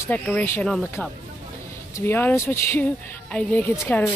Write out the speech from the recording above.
Decoration on the cup. To be honest with you, I think it's kind of